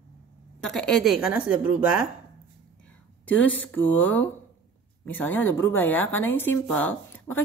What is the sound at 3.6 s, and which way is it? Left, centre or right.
Speech, centre.